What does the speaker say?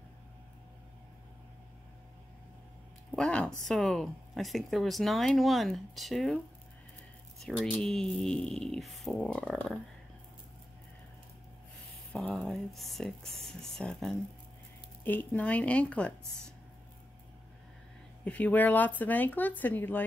Wow, so I think there was 9, 1, 2, 3, 4, 5, 6, 7, 8, 9 anklets. If you wear lots of anklets and you'd like